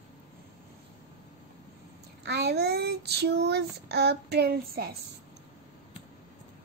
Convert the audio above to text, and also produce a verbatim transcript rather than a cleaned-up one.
I will choose a princess.